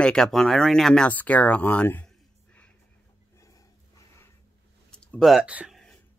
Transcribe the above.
Makeup on. I don't even have mascara on. But